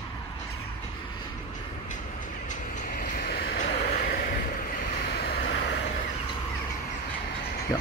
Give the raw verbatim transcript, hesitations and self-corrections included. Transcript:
Ja.